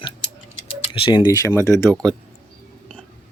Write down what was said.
Kasi hindi siya madudukot.